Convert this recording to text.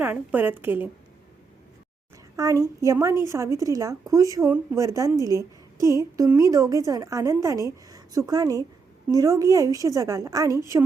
प्राण परत केले. आणि यमाने सावित्रीला खुश होऊन वरदान दिले की तुम्ही दोघेजण आनंदाने, सुखाने, निरोगी आयुष्य जगाल आणि.